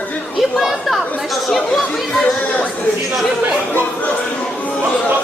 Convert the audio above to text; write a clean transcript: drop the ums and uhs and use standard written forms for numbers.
И поэтапно, с чего вы начнете? С чего?